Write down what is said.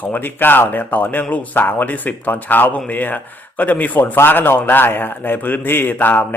ของวันที่9เนี่ยต่อเนื่องรุ่งสางวันที่ 10 ตอนเช้าพรุ่งนี้ฮะก็จะมีฝนฟ้าคะนองได้ฮะในพื้นที่ตาม